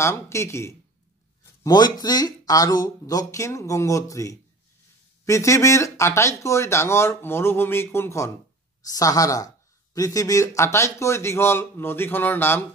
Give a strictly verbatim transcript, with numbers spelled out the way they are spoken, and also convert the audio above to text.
নাম কি কি? মৈত্ৰী আৰু দক্ষিণ গংগোত্ৰী। পৃথিৱীৰ আটাইতকৈ ডাঙৰ মৰুভূমি কোনখন? চাহাৰা। পৃথিৱীৰ আটাইতকৈ দীঘল নদীখনৰ নাম?